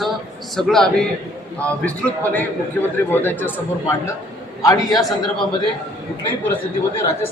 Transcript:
सगळं आम्ही विस्तृतपणे मुख्यमंत्री महोदयांच्या समोर मांडलं आणि या संदर्भामध्ये कुठल्याही परिस्थितीमध्ये राज्य.